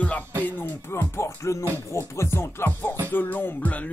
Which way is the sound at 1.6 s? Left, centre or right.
Right.